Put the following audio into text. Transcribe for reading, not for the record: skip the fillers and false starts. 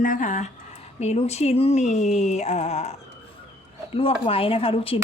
นะคะ มีลูกชิ้นมี ลวกไว้นะคะ ลูกชิ้น